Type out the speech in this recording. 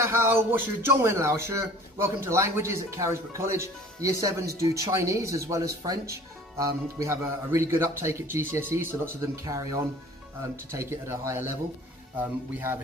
好，我是中文老师。Welcome to Languages at Carisbrooke College. Year 7s do Chinese as well as French. We have a really good uptake at GCSE, so lots of them carry on to take it at a higher level. We have a